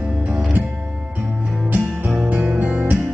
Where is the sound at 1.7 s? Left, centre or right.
Right.